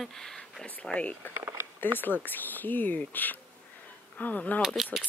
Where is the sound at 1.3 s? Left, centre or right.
Right.